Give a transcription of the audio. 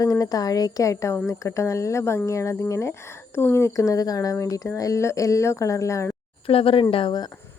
ഇങ്ങനെ താഴേക്കായിട്ടാവും നിൽക്കട്ടോ. നല്ല ഭംഗിയാണ് അതിങ്ങനെ തൂങ്ങി നിൽക്കുന്നത് കാണാൻ വേണ്ടിയിട്ട്. യെല്ലോ കളറിലാണ് ഫ്ലവർ ഉണ്ടാവുക.